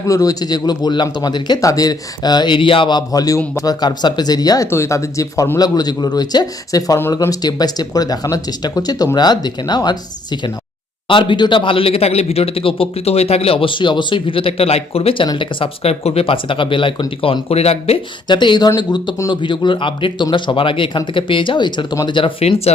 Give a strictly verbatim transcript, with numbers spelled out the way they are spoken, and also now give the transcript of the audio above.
গুলো রয়েছে যেগুলো বললাম তোমাদেরকে, তাদের এরিয়া বা ভলিউম বা curve surface area, তো তাদের যে ফর্মুলাগুলো যেগুলো রয়েছে সেই ফর্মুলাগুলো আমি step by step করে দেখানোর চেষ্টা করছি, তোমরা দেখে নাও আর শিখে নাও। আর ভিডিওটা ভালো লেগে থাকলে, ভিডিওটা থেকে উপকৃত হয়ে থাকলে অবশ্যই অবশ্যই ভিডিওতে একটা লাইক করবে, চ্যানেলটাকে সাবস্ক্রাইব করবে, পাশে থাকা বেল আইকনটিকে অন করে রাখবে, যাতে এই ধরনের গুরুত্বপূর্ণ ভিডিওগুলোর আপডেট তোমরা সবার আগে এখান থেকে পেয়ে যাও। এছাড়া তোমাদের যারা ফ্রেন্ডস।